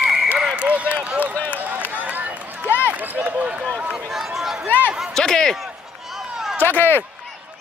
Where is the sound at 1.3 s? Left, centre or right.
Left.